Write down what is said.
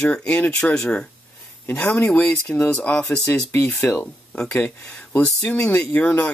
And a treasurer. In how many ways can those offices be filled? Okay, well, assuming that you're not